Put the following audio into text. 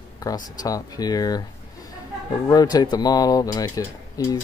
Across the top here. We'll rotate the model to make it easy.